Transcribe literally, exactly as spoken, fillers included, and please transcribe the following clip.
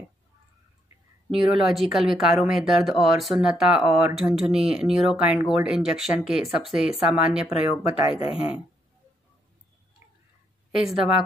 Neurological विकारों में दर्द और सुन्नता और झुनझुनी Neurokind gold injection के सबसे सामान्य प्रयोग बताए गए हैं। इस दवा।